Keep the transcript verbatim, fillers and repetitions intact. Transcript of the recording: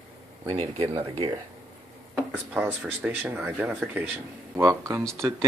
We need to get another gear. Let's pause for station identification. Welcomes to